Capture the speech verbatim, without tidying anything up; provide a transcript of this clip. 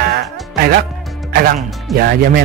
Iraq, Iran và Yemen.